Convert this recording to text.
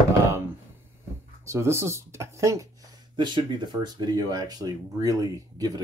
So this is, I think this should be the first video I actually really give it a